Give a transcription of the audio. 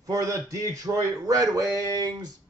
for the Detroit Red Wings,